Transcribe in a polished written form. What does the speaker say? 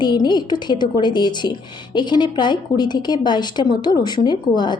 টেনে একটু থেতো করে দিয়েছি। এখানে প্রায় 20 থেকে 22টা মতো রসুনের কোয়া।